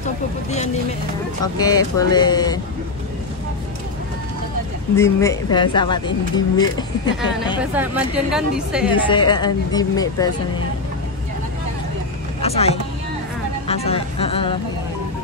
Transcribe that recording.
Coba putihan dimek ya. Oke, boleh. Dimek bahasa mati dimek. Nah, bahasa Madiun kan dhisik ya. Dhisik, dimek bahasanya. Asai. Asai, heeh.